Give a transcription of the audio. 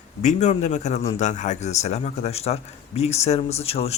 Bilmiyorum Deme kanalından herkese selam arkadaşlar. Bilgisayarımızı çalıştırıyoruz.